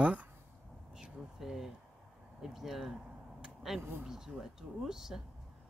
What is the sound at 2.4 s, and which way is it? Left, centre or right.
Speech, centre.